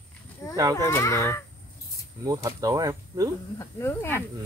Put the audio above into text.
Sau cái mình mua thịt đồ em nướng. Thịt nướng nha. Ừ.